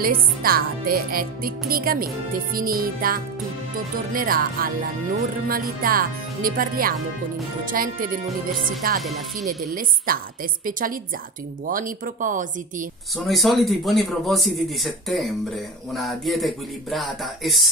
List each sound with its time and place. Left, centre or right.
0.0 s speech: right
9.0 s speech: centre
9.5 s speech: right
13.3 s speech: centre